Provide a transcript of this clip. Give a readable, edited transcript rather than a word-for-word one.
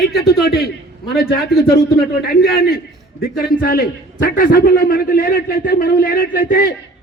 ఐక్యతతోటి మన జాతికి జరుగుతున్నటువంటి అన్యాయాన్ని ధిక్కరించాలి. చట్టసభలో మనకు లేనట్లయితే, మనం లేనట్లయితే.